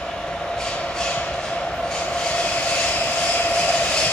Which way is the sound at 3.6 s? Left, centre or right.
Centre.